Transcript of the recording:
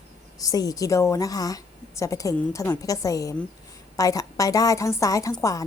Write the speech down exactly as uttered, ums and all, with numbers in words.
สี่ กิโลนะคะ จะไปถึงถนนเพชรเกษม ไปไปได้ทั้งซ้ายทั้งขวา